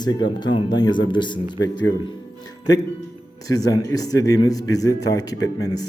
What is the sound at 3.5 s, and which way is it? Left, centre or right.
A man's voice, centre.